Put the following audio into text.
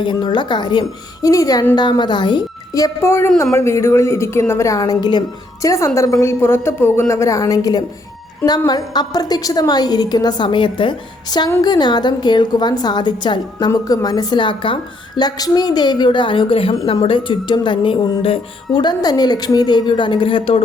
എന്നുള്ള കാര്യം. ഇനി രണ്ടാമതായി, എപ്പോഴും നമ്മൾ വീടുകളിൽ ഇരിക്കുന്നവരാണെങ്കിലും ചില സന്ദർഭങ്ങളിൽ പുറത്തു പോകുന്നവരാണെങ്കിലും നമ്മൾ അപ്രത്യക്ഷിതമായി ഇരിക്കുന്ന സമയത്ത് ശംഖനാദം കേൾക്കുവാൻ സാധിച്ചാൽ നമുക്ക് മനസ്സിലാക്കാം ലക്ഷ്മി ദേവിയുടെ അനുഗ്രഹം നമ്മുടെ ചുറ്റും തന്നെ ഉണ്ട്. ഉടൻ തന്നെ ലക്ഷ്മി ദേവിയുടെ അനുഗ്രഹത്തോടു